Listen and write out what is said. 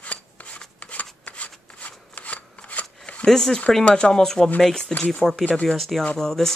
This is pretty much almost what makes the G4 PWS Diablo. This